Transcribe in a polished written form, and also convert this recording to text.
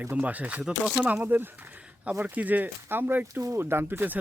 একদম বাসায় এসে। তো তখন আমাদের আবার কি যে আমরা একটু ডানপিটে।